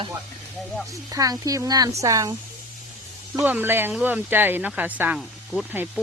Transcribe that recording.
ทางทีมงานสร้าง ร่วมแรงร่วมใจเนาะค่ะ สร้างกุฏิให้ปู่